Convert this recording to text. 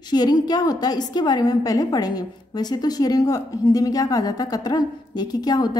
Shearing क्या होता है इसके बारे में हम पहले पढ़ेंगे। वैसे तो शीयरिंग को हिंदी में क्या कहा जाता है, कतरन। देखिए क्या होता।